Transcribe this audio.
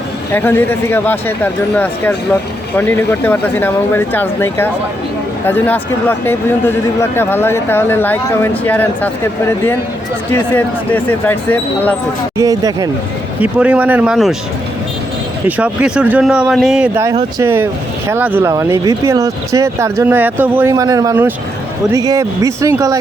এখন যেতেছি গা বাসায়, তার জন্য আজকে আর ব্লগ কন্টিনিউ করতে পারতেছি না, আমার মোবাইলে চার্জ নাই কা। তার জন্য আজকে ব্লগটা এই পর্যন্ত। যদি ব্লগটা ভালো লাগে তাহলে like, comment, share and subscribe করে দিন। Stay safe, stay safe, ride safe. আল্লাহ হাফেজ। এই দেখেন কি পরিমাণের মানুষ, এই সব কিছুর জন্য মানে দায় হচ্ছে খেলাধুলা, মানে বিপিএল হচ্ছে তার জন্য এত পরিমাণের মানুষ, ওদিকে বিশৃঙ্খলা।